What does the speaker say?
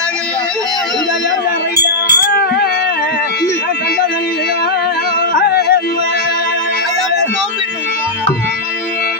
ஐயா முன்னும் பின்னும் போனாமல்.